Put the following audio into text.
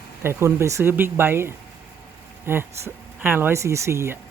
แต่คุณไปซื้อบิ๊กไบค์ 500 ซีซีอ่ะ